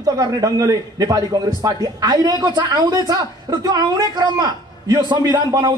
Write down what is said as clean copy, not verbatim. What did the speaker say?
गर्ने ढङ्गले Nepali Congress party आइरहेको छ, आउँदैछ र त्यो आउने क्रममा यो संविधान बनाउँदा।